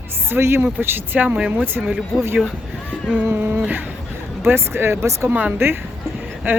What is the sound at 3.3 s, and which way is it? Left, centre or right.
Speech, right.